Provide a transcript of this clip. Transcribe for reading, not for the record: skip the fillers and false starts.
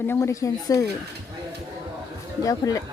พิ่นยังบ่ได้เขียนชื่อ เดี๋ยวเพิ่น